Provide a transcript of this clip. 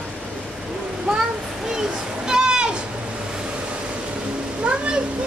Mom, fish, fish. Mommy.